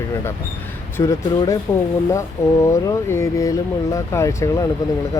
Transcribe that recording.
അപ്പം ചുരത്തിലൂടെ പോകുന്ന ഓരോ ഏരിയയിലുമുള്ള കാഴ്ചകളാണ് ഇപ്പോൾ നിങ്ങൾ.